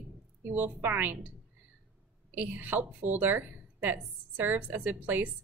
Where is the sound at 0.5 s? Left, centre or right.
Right.